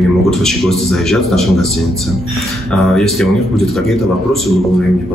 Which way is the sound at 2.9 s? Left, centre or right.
Centre.